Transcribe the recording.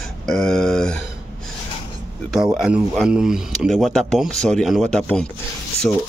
Power and the water pump, sorry, and water pump. So.